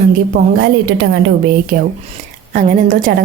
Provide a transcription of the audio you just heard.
പൊങ്കാല ഇട്ടിട്ട് അങ്ങോട്ട് ഉപയോഗിക്കാവൂ. അങ്ങനെ എന്തോ ചടങ്ങ്.